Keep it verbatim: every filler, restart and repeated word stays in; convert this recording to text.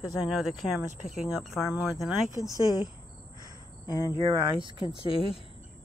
Because I know the camera's picking up far more than I can see, and your eyes can see.